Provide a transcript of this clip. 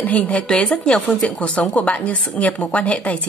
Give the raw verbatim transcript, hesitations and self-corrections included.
Hình thái tuế rất nhiều phương diện cuộc sống của bạn như sự nghiệp, mối quan hệ, tài chính.